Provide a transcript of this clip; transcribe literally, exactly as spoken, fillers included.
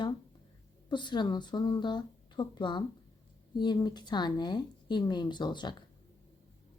Bu sıranın sonunda toplam yirmi iki tane ilmeğimiz olacak.